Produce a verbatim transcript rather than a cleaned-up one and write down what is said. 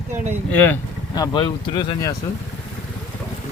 એ આ ભાઈ ઉતર્યો છે ને શું.